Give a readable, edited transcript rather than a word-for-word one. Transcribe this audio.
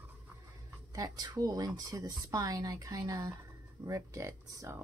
That tool into the spine, I kind of ripped it, so.